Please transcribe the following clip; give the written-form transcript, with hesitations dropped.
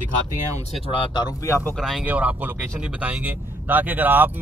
दिखाते हैं, उनसे थोड़ा तारुफ भी आपको कराएंगे और आपको लोकेशन भी बताएंगे, ताकि अगर आप।